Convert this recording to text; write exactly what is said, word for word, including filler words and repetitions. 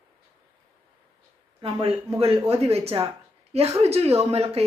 നമ്മൾ മുകളിൽ ഓതി വെച്ച യഹ്റുജു യൗമൽ.